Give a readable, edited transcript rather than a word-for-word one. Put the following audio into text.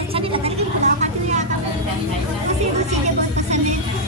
अच्छा नहीं लगता, लेकिन पुलाव खाती हूँ यहाँ का, उसे वो चीज़ें बहुत पसंद है।